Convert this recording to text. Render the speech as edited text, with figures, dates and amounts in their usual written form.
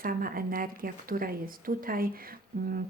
Sama energia, która jest tutaj.